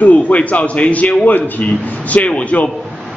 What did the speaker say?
度会造成一些问题，所以我就。